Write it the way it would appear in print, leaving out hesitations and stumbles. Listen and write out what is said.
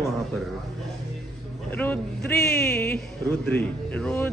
वहाँ पर? Rudri. Rudri.